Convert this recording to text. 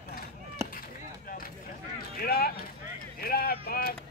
Get up. Get up, Bob.